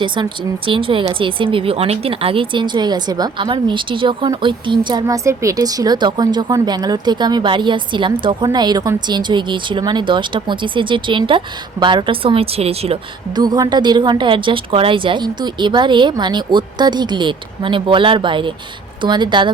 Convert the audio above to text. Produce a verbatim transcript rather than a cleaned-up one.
Station change হয়ে গেছে, এসএমভিবি অনেক দিন আগেই চেঞ্জ হয়ে গেছে। বা আমার মিষ্টি যখন ওই তিন চার মাসের পেটে ছিল, তখন যখন ব্যাঙ্গালোর থেকে আমি বাড়ি আসছিলাম, তখন না এরকম চেঞ্জ হয়ে গিয়েছিল। মানে দশটা পঁচিশের যে ট্রেনটা বারোটার সময় ছেড়েছিল, দু ঘন্টা দেড় ঘন্টা অ্যাডজাস্ট করাই যায়, কিন্তু এবারে মানে অত্যাধিক লেট, মানে বলার বাইরে। তোমাদের দাদা।